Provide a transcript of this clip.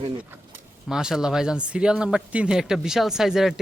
মাশাআল্লাহ ভাইজান, serial number 3-এ একটা বিশাল সাইজের একটা।